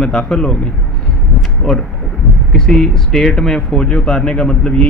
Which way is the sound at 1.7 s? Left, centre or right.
Centre.